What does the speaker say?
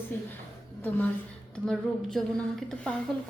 তোমার তোমার রূপ যৌবন আমাকে তো পাগল।